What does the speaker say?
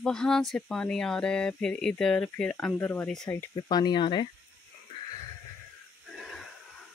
वहाँ से पानी आ रहा है, फिर इधर, फिर अंदर वाली साइड पे पानी आ रहा है।